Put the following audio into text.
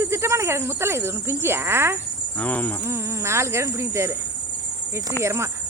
திட்டமான கிழங்கு முத்தலை இது ஒன்று பிஞ்சியா? ஆமாம் ஆமாம். 4 கிழங்கு பிடிங்கிட்டாரு வெற்றிகரமா.